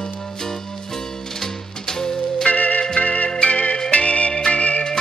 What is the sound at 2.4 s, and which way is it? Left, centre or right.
Music, left.